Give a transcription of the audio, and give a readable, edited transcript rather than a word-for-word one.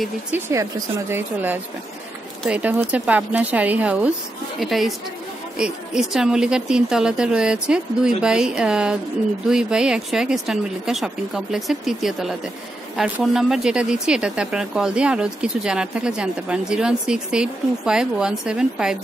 দিচ্ছি, সেই অ্যাড্রেস অনুযায়ী চলে আসবে। তো এটা হচ্ছে পাবনা শাড়ি হাউস। এটা ইস্টার্ন মল্লিকার তিনতলাতে রয়েছে, 2/101 ইস্টার্ন মল্লিকা শপিং কমপ্লেক্সের তৃতীয় তলাতে। আর ফোন নাম্বার যেটা দিচ্ছি এটাতে আপনারা কল দিয়ে আরও কিছু জানার থাকলে জানতে পারেন, 016825175।